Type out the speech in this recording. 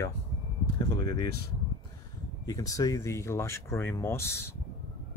Have a look at this. You can see the lush green moss.